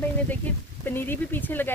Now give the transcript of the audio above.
भाई ने देखिए पनीरी भी पीछे लगाई।